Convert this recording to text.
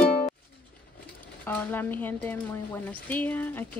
Hola mi gente, muy buenos días. Aquí.